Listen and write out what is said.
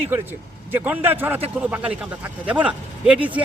করেছে যে গন্ডাছড়াতে কোনো বাঙালিকে আমরা থাকতে দেবো না। এডিসি।